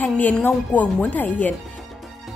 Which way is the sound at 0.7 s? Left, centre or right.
Left.